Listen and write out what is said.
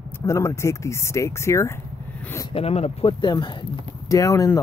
And then I'm going to take these stakes here and I'm going to put them down in the